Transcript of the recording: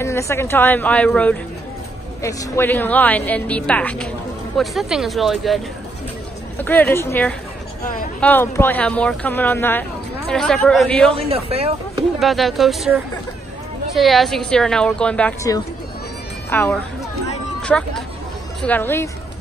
And then the second time I rode, it's waiting in line in the back, which that thing is really good. A great addition here. I'll probably have more coming on that in a separate review about that coaster. So yeah, as you can see right now, we're going back to our truck. So we gotta leave.